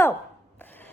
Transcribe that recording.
Hello.